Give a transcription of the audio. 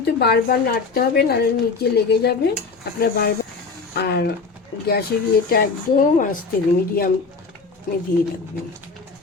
কিন্তু বারবার নাড়তে হবে, নাহলে নিচে লেগে যাবে। আপনার বারবার। আর গ্যাসের ইয়েটা একদম আস্তে মিডিয়ামে দিয়ে রাখবেন।